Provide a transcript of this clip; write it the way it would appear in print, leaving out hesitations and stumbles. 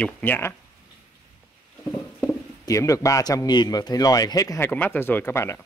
Nhục nhã. Kiếm được 300.000 mà thấy lòi hết hai con mắt ra rồi các bạn ạ.